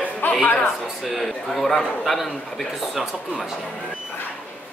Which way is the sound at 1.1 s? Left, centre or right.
Centre.